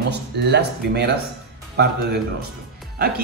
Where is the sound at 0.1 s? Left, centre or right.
Right.